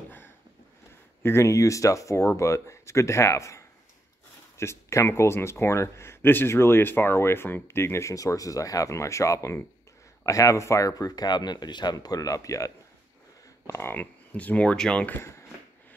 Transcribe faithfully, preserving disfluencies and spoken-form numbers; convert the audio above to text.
You're gonna use stuff for, but it's good to have. Just chemicals in this corner. This is really as far away from the ignition sources I have in my shop. I'm, I have a fireproof cabinet, I just haven't put it up yet. Um, there's more junk.